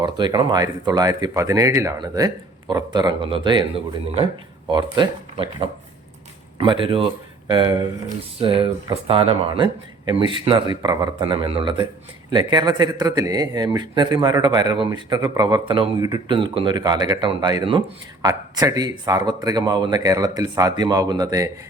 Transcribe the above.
ഓർത്ത് വെക്കണം, 1917-ലാണിത് പുറത്തിറങ്ങുന്നത് എന്നുകൂടി നിങ്ങൾ ഓർത്ത് വെക്കണം. മറ്റൊരു പ്രസ്ഥാനമാണ് മിഷണറി പ്രവർത്തനം എന്നുള്ളത്, അല്ലേ? കേരള ചരിത്രത്തിലെ മിഷണറിമാരുടെ വരവും മിഷണറി പ്രവർത്തനവും ഈടിട്ടു നിൽക്കുന്ന ഒരു കാലഘട്ടം ഉണ്ടായിരുന്നു. അച്ചടി സാർവത്രികമാവുന്ന കേരളത്തിൽ സാധ്യമാകുന്നത്.